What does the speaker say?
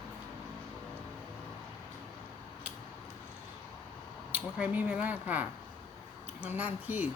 ว่าใครมีเวลาค่ะ นานๆที่